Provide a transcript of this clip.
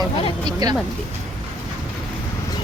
ಮಾಡಿಕೊಂಡು ಬಂದ್ವಿ.